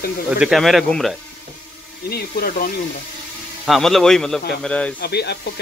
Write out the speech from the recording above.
जो कैमरा घूम रहा है। नहीं, पूरा ड्रोन ही घूम रहा है। हाँ, मतलब वही, मतलब कैमरा। अभी आपको।